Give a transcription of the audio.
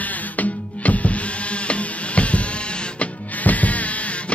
(no speech)